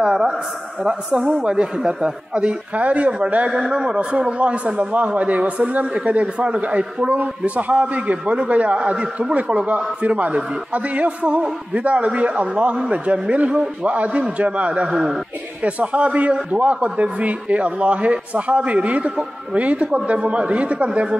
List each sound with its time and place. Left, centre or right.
0.0 s a woman's voice: centre
14.9 s a man's voice: centre
15.6 s a man's voice: right